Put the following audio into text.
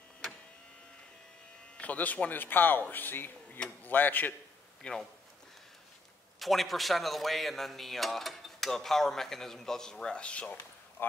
So this one is power. See, you latch it, you know, 20% of the way, and then the power mechanism does the rest. So.